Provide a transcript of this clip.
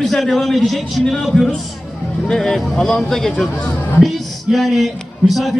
Bizler devam edecek. Şimdi ne yapıyoruz? Şimdi alanımıza geçiyoruz biz. Biz yani misafir.